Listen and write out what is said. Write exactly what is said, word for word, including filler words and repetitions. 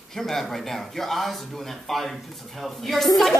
You're mad right now. Your eyes are doing that fiery pits of hell thing. You're such